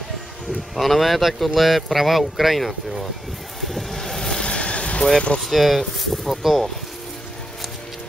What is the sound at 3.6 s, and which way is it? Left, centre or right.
Vehicle, centre.